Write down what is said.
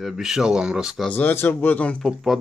Я обещал вам рассказать об этом.